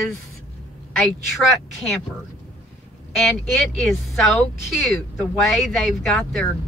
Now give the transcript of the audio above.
Is a truck camper, and it is so cute the way they've got their